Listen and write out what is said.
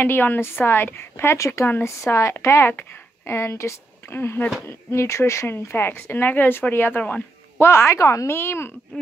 Andy on the side, Patrick on the side, back, and just the nutrition facts. And that goes for the other one. Well, I got me,